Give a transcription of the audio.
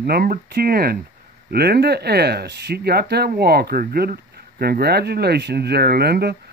Number 10, Linda S. She got that walker. Good. Congratulations there, Linda.